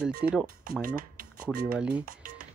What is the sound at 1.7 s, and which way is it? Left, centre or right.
Speech, centre.